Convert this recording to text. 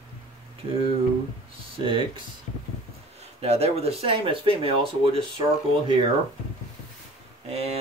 2, 6. Now they were the same as female, so we'll just circle here. And